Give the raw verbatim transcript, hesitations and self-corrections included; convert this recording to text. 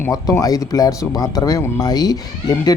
మొత్తం ఐదు ఫ్లాట్స్ మాత్రమే ఉన్నాయి. లిమిటెడ్.